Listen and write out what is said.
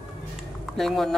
Lengua.